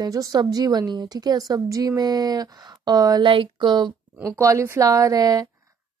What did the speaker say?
जो सब्जी बनी है, ठीक है, सब्जी में लाइक कॉलीफ्लावर है,